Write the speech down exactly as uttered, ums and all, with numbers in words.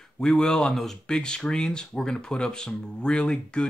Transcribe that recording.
We will, on those big screens, we're gonna put up some really good